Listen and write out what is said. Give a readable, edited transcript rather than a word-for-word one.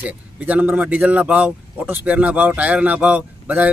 છે. બીજા નંબરમાં ડીઝલના ભાવ, ઓટો સ્પેરના ભાવ, ટાયરના ભાવ બધા.